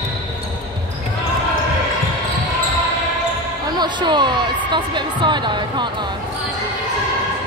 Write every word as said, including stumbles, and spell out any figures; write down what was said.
I'm not sure. It's, that's a bit of a side eye, I can't lie.